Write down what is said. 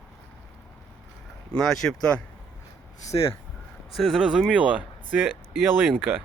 Начебто все зрозуміло, це ялинка.